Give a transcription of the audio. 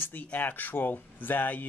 The actual value.